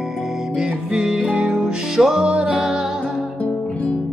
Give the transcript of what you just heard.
Me viu chorar.